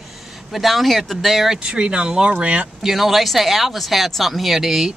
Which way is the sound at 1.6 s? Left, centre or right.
Centre.